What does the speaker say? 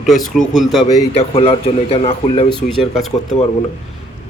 দুটো স্ক্রু খুলতে হবে এইটা খোলার জন্য, এটা না খুললে আমি সুইচের কাজ করতে পারবো না।